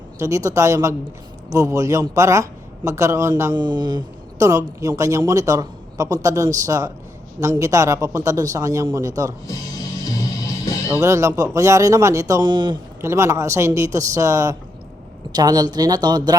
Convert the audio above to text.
So dito tayo mag-volume para magkaroon ng tunog yung kanyang monitor papunta doon sa ng gitara papunta doon sa kanyang monitor. So ganoon lang po. Kunyari naman itong halimbawa naka-assign dito sa channel 3 na to, drum.